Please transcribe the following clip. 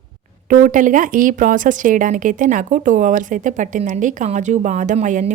టోటల్గా ఈ ప్రాసెస్ చేయడానికైతే నాకు 2 అవర్స్ అయితే పట్టిందండి. కాజు, బాదం అవన్నీ.